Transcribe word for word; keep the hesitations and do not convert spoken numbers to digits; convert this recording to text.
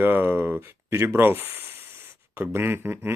Я перебрал как бы.